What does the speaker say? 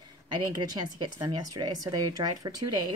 I didn't get a chance to get to them yesterday, so they dried for 2 days.